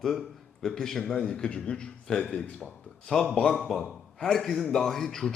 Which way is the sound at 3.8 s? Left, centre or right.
Centre.